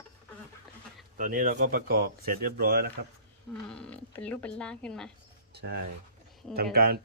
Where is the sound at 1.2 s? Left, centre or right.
Right.